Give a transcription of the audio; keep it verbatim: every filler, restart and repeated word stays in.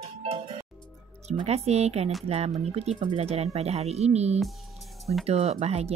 Terima kasih kerana telah mengikuti pembelajaran pada hari ini. Untuk bahagian